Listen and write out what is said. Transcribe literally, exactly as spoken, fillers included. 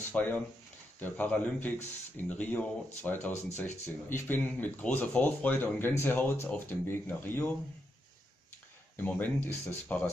Feier der Paralympics in Rio zweitausendsechzehn. Ich bin mit großer Vorfreude und Gänsehaut auf dem Weg nach Rio. Im Moment ist das